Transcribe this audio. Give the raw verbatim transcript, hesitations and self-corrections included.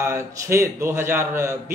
छः दो हज़ार।